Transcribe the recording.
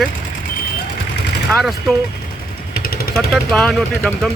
આ રસ્તો સતત વાહનોથી ધમધમ.